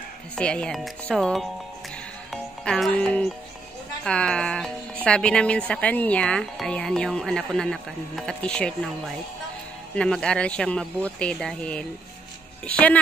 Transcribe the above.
Kasi ayan. So, ang sabi namin sa kanya, ayan yung anak ko na naka-t-shirt ng white, na mag-aral siyang mabuti dahil siya na.